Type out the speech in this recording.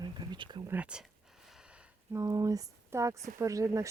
Rękawiczkę ubrać. No jest tak super, że jednak